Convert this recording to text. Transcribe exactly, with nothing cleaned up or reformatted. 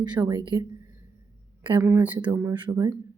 সবাইকে। কেমন আছো তোমরা সবাই?